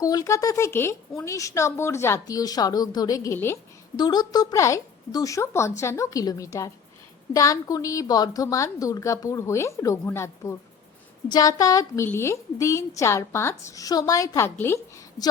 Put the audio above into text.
কলকাতা থেকে 19 নম্বর জাতীয় সড়ক ধরে গেলে দূরত্ব প্রায় 255 কিলোমিটার। ডানকুনি, বর্ধমান, দুর্গাপুর হয়ে রঘুনাথপুর। যাতায়াত মিলিয়ে দিন 4-5 সময় থাকলেই।